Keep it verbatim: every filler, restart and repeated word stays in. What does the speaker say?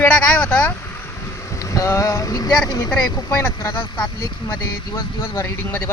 वेळा काय होतं, अं, विद्यार्थी मित्र हे खूप मेहनत करत असतात लेखीमध्ये, दिवस दिवसभर रिडिंगमध्ये.